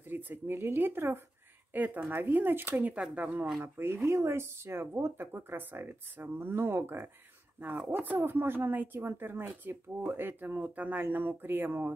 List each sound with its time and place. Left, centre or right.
0.1 s a woman's voice: right
2.9 s speech: centre
3.6 s a woman's voice: right